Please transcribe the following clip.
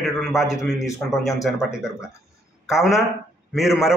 బాధ్యత మేము తీసుకుంటాం జనసేన పార్టీ తరఫున. కావున మీరు మరో